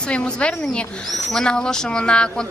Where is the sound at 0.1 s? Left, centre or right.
Centre.